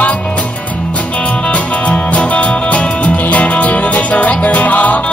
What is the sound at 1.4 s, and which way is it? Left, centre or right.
Music, left.